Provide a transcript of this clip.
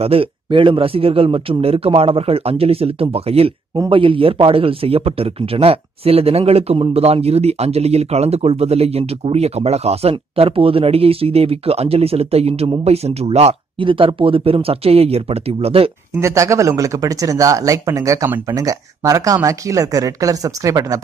மேலும் ரசிகர்கள் மற்றும் நெருக்கமானவர்கள் அஞ்சலி செலுத்தும் வகையில் மும்பையில் ஏற்பாடுகள் செய்யப்பட்டிருக்கின்றன. சில தினங்களுக்கு முன்புதான் இறுதி அஞ்சலியில் கலந்து கொள்வதில்லை என்று கூறிய கமலஹாசன் தற்போது நடிகை ஸ்ரீதேவிக்கு அஞ்சலி செலுத்த இன்று மும்பை சென்றுள்ளார். இது தற்போது பெரும் சர்ச்சையை ஏற்படுத்தியுள்ளது. இந்த தகவல் உங்களுக்கு பிடிச்சிருந்தா லைக் பண்ணுங்க, கமெண்ட் பண்ணுங்க. மறக்காம கீழ இருக்க red colour subscribe பட்டனை.